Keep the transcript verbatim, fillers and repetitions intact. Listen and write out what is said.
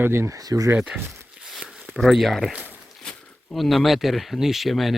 Один сюжет про яр. Он на метр нижче мене.